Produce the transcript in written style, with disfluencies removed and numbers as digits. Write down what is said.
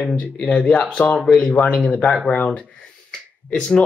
You know, the apps aren't really running in the background. It's not